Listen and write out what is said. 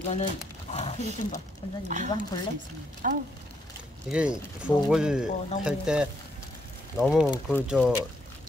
이거는 이거 좀 봐. 원장님 이거 한번 볼래? 아우. 이게 북을 예뻐, 너무 할 때 너무 그 저.